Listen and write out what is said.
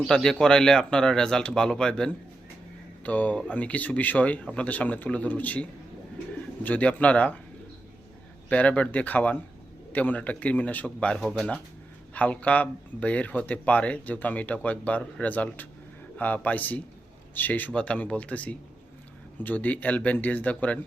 কোনটা দিয়ে করাইলে আপনারা রেজাল্ট ভালো পাইবেন। তো আমি কিছু বিষয় আপনাদের সামনে তুলে ধরছি। যদি আপনারা প্যারাবেট দিয়ে খাওয়ান তেমন একটা কৃমিনাশক বাইর হবে না, হালকা বের হতে পারে। যেহেতু আমি এটা কয়েকবার রেজাল্ট পাইছি সেই সুবাদে আমি বলতেছি। যদি অ্যালবেনডিএস দা করেন।